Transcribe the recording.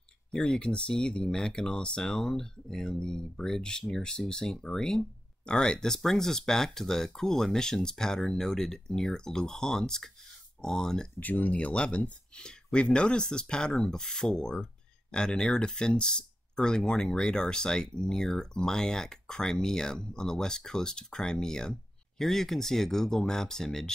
Here you can see the Mackinac Sound and the bridge near Sault Ste. Marie. All right, this brings us back to the cool emissions pattern noted near Luhansk on June the 11th. We've noticed this pattern before at an air defense early warning radar site near Mayak, Crimea, on the west coast of Crimea. Here you can see a Google Maps image.